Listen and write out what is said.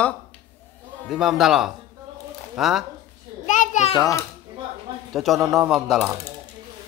ဒ်မၤမတၤလီၤ, ဟါ, ကၠီကၠီနီၢ်နီၢ်မၤမတၤလီၤ.